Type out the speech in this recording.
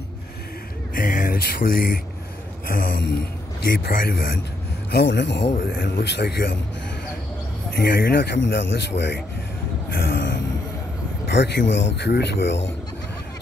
And it's for the Gay Pride event. Oh, no, hold it. And it looks like, yeah, you're not coming down this way. Parking will, cruise will.